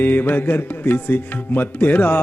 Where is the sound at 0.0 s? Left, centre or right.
Left.